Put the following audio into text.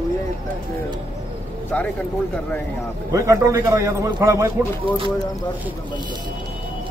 सारे कंट्रोल कर रहे हैं यहाँ पे। कोई कंट्रोल नहीं कर रहा है, यहाँ तो खड़ा मैं खुद। 2012 से बंद कर दिया।